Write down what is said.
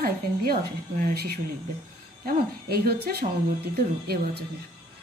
Hyphen দিয়ে শিশু লিখবে। কেমন? এই হচ্ছে সমবর্তিত রূপ এ বচনের।